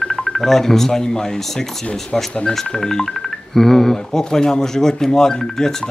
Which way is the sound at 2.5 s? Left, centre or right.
Centre.